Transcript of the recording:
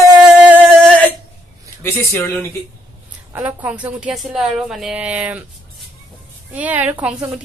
বেছি চিঞৰিলো নেকি? অলপ খং চং উঠি আছিলে আৰু মানে এই আৰু খং চং উঠি।